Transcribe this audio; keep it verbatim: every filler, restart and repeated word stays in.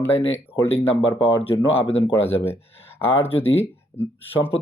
অনলাইনে holding number পাওয়ার জন্য আবেদন করা যাবে। আর যদি সম্প্রতি।